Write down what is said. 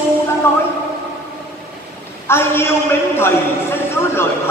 Đã nói: ai yêu mến Thầy sẽ giữ lời.